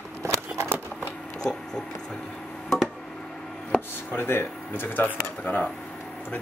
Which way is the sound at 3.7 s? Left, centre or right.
Left.